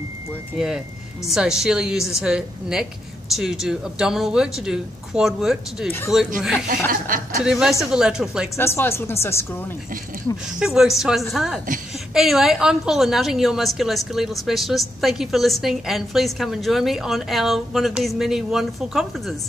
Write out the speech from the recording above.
Working. Yeah. So Sheila uses her neck to do abdominal work, to do quad work, to do glute work, to do most of the lateral flexors. That's why it's looking so scrawny. It works twice as hard. Anyway, I'm Paula Nutting, your musculoskeletal specialist. Thank you for listening, and please come and join me on one of these many wonderful conferences.